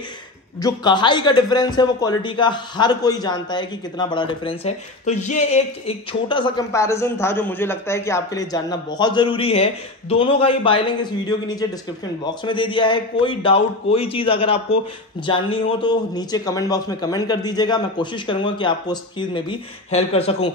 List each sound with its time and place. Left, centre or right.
0.6 s a man's voice: centre